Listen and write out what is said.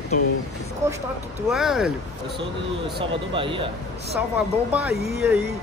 Qual estado que tu é, Hélio? Eu sou do Salvador, Bahia. Salvador, Bahia aí.